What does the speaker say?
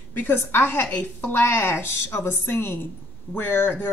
Because I had a flash of a scene where there